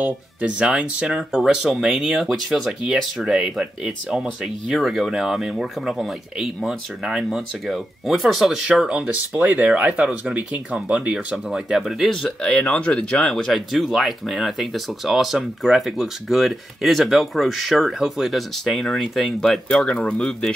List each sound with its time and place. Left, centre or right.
0.0 s speech: centre